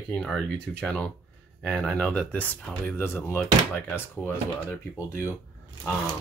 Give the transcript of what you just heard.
Our YouTube channel, and I know that this probably doesn't look like as cool as what other people do.